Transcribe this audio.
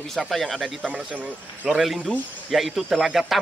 Wisata yang ada di Taman Nasional Lore Lindu, yaitu Telaga